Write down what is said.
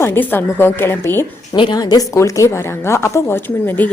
பாண்டி சண்முகம் கிளம்பி நேராக அந்த ஸ்கூலுக்கே வராங்க. அப்போ வாட்ச்மேன் வந்து